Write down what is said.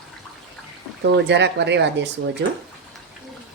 તો જરાક વાર રહેવા દેશું હજુ.